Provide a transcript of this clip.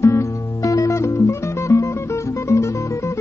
(no speech)